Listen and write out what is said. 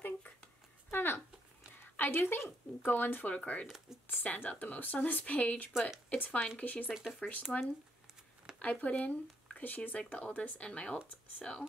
I don't know. I do think Gowon's photo card stands out the most on this page, but it's fine because she's like the first one I put in because she's like the oldest and my ult, so.